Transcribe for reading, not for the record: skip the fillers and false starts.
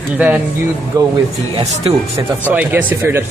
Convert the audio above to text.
Then you go with the S2, since of course So I guess if you're the